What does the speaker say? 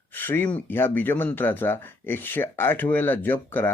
श्रीम ह्या बीजमंत्राचा 108 वेळेला जप करा.